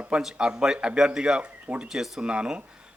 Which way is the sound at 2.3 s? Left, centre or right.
Centre.